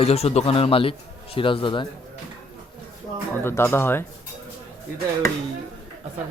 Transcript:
এই যে দোকানের মালিক সিরাজ দাদা, আমাদের দাদা হয়। এটা ওই।